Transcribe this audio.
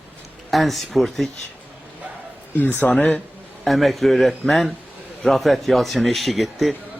En sportif insanı emekli öğretmen Rafet Yalçın eşlik etti.